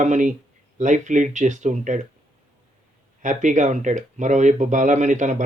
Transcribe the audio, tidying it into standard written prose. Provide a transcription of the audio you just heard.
Balamani life lead చేస్తూ ఉంటాడు, హ్యాపీగా ఉంటాడు. మరోవైపు బాలామణి తన